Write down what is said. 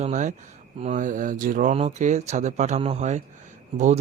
যে রনকে ছাদে পাঠানো হয়। বহুদিন।